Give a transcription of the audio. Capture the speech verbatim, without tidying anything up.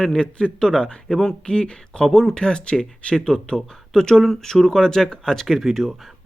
নেতৃত্বরা এবং কি খবর উঠে আসছে সেই তথ্য। তো চলুন শুরু করা যাক আজকের ভিডিও।